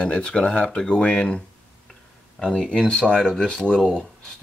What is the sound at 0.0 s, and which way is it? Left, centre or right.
Speech, centre.